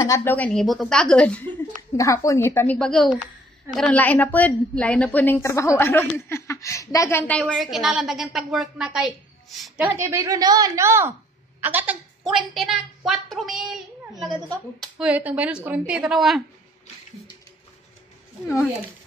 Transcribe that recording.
Ang adlaw kay nihibot og tagod. Gahapon ngita mig bagaw. Karon lain na pod ning trabaho aron. Daghan tay work kinalan, daghan tag work na kay daghan kay bayro no. Agatag kurente na 4 mil. Laga to. Hoy, tang bayro sa kurente tanawa. No.